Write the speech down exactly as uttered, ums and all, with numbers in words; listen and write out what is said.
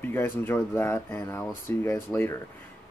You guys enjoyed that, and I will see you guys later.